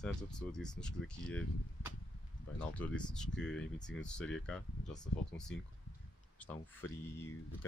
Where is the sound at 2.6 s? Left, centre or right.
Centre.